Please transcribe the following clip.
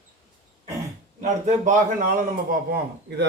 அடுத்து பாக 4 நம்ம பார்ப்போம். இதை.